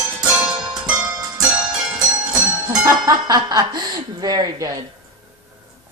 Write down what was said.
Very good.